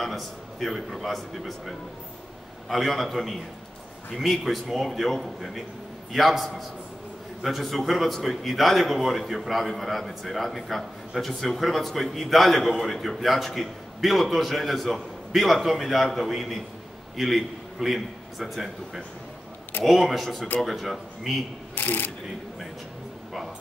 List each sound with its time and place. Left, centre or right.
0.0 s a man's voice: centre
21.7 s speech: left